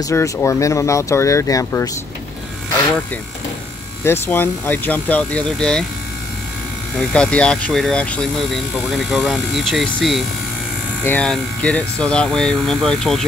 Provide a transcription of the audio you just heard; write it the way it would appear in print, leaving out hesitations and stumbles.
Or minimum outdoor air dampers are working. This one I jumped out the other day, and we've got the actuator actually moving, but we're going to go around to each AC and get it so that way, remember I told you